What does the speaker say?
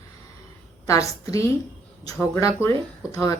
তার স্ত্রী ঝগড়া করে কোথাও।